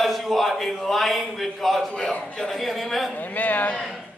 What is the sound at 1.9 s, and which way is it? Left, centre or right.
Speech, centre.